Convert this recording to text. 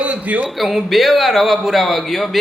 એવું થયું કે હું બે વાર હવા પુરાવા ગયો. બે.